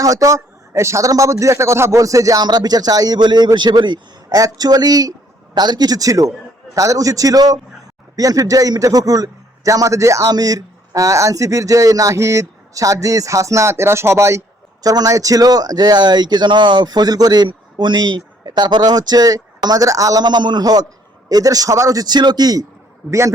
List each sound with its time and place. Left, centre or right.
0.0 s a man's voice: right
2.4 s speech: right
3.2 s speech: right
4.3 s a man's voice: right
14.8 s speech: right
20.2 s a man's voice: right
22.0 s speech: right